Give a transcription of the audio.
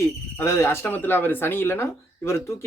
அதாவது அஷ்டமத்தில் அவர் சனி இல்லைன்னா இவர் தூக்கி.